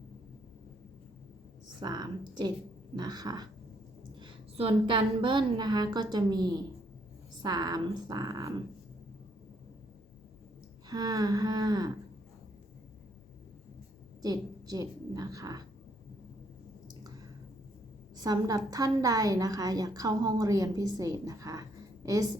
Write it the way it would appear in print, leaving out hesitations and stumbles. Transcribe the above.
37 นะคะ ส่วนการเบิ้ลนะคะก็จะมี 3 3 5 5 7 7 นะคะ สำหรับท่านใดนะคะ อยากเข้าห้องเรียนพิเศษนะคะ S